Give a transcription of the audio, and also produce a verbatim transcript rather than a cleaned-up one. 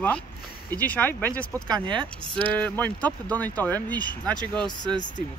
I dzisiaj będzie spotkanie z moim top donatorem Lisi. Znacie go z, z teamu.